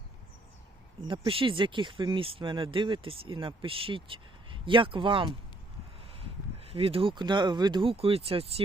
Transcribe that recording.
Напишіть, з яких ви міст мене дивитесь, і напишіть, як вам відгукуються ці.